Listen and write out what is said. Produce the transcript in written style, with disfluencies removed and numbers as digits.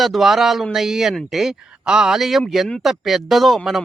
ద్వారాలు ఉన్నాయి అని అంటే ఆ ఆలయం ఎంత పెద్దదో మనం.